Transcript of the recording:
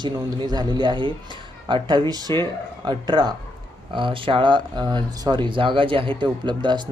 नोंदणी झालेली आहे. 2818 शाळा, सॉरी, जागा ज्या आहेत त्या उपलब्ध असणार.